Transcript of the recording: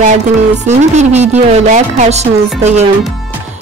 Geldiniz. Yeni bir video ile karşınızdayım.